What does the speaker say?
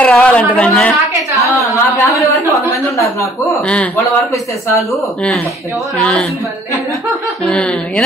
రావాలంటదన్నా. నా ఫ్యామిలీ వరకు 100 మంది ఉన్నారు నాకు, వాళ్ళ వరకు వస్తే చాలు.